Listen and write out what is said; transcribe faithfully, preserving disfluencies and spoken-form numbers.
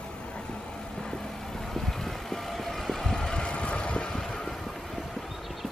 (no speech)